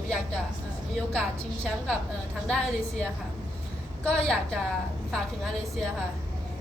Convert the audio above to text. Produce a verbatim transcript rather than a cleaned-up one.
อยากจะเอ่อมีโอกาสชิงแชมป์กับเอ่อทางด้านอาเลเซียค่ะ ก็อยากจะฝากถึงอาเลเซียค่ะ